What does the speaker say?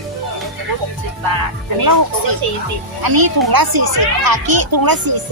60 บาท ถุงละ60 40 อันนี้ถุงละ40คากิถุงละ